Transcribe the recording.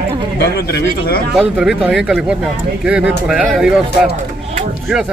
Dando entrevistas, ¿verdad? Dando entrevistas ahí en California. ¿Quieren ir por allá? Ahí vamos a estar. Suscríbanse.